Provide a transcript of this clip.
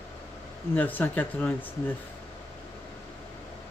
999.